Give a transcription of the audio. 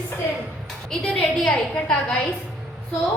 ഇത് റെഡി ആയി കേട്ടാ ഗൈസ്. സോ.